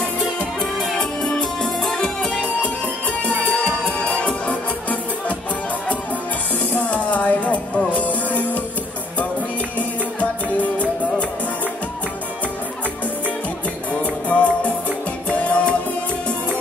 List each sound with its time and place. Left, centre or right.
0.9 s music: centre
2.4 s music: left
6.7 s music: left
9.8 s music: left
14.0 s music: left